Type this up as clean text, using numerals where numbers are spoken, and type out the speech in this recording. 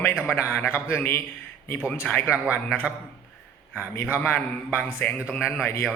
ไม่ธรรมดานะครับ เครื่องนี้นี่ผมฉายกลางวันนะครับ มีผ้าม่านบังแสงอยู่ตรงนั้นหน่อยเดียว